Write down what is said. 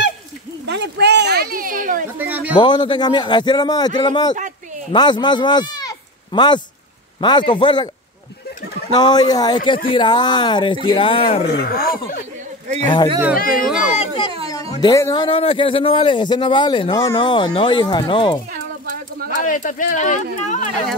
Dale pues. Dale. No tenga miedo. Vos no tengas miedo. Estírala más, estírala más. Más, más, más. Más, más, con fuerza. No, hija, es que estirar, estirar. Ay, Dios. No, no, no, es que ese no vale, ese no vale. No, no, no, hija, no. Esta piedra.